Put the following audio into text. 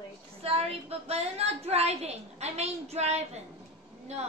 Sorry, but I'm not driving. I mean driving. No.